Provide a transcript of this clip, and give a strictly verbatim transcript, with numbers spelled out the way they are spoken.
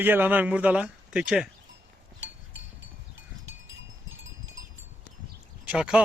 Gel anan burada la. Teke. Çakal.